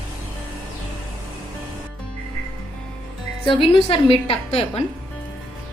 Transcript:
चवीनुसार मीठ टाकतोय आपण.